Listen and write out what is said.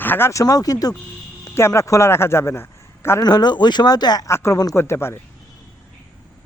হাগার সময়ও কিন্তু ক্যামেরা খোলা রাখা যাবে না, কারণ হলো ওই সময় তো আক্রমণ করতে পারে।